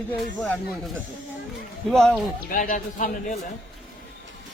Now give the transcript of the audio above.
গাড়িটা একটু সামনে নিয়ে।